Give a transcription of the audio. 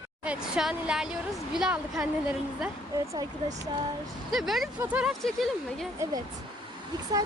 Evet, şu an ilerliyoruz. Gül aldık annelerimize. Evet arkadaşlar. Böyle bir fotoğraf çekelim mi? Gel. Evet. Yüksel.